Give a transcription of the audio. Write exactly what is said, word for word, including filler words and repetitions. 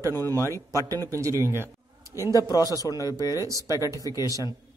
நூல் மாதிரி பட்டுன்னு பிஞ்சிடுவீங்க. இந்த ப்ராசஸ் ஒன்று பேர் ஸ்பெகட்டிஃபிகேஷன்.